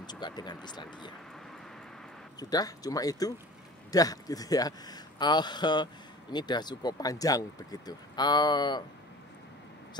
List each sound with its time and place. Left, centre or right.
0.0 s speech: centre
2.5 s speech: centre